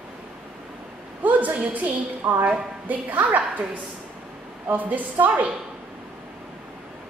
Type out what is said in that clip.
Who do you think are the characters of the story?